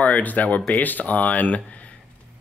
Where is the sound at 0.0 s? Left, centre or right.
Left.